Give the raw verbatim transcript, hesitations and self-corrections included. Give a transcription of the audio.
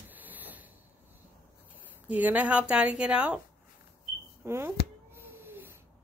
You gonna help Daddy get out? Hmm?